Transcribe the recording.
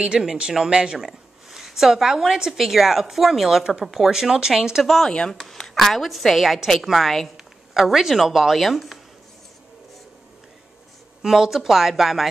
Three-dimensional measurement. So if I wanted to figure out a formula for proportional change to volume, I would say I take my original volume multiplied by my